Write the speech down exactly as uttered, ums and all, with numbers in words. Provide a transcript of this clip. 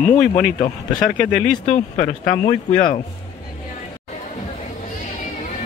Muy bonito, a pesar que es de listo, pero está muy cuidado.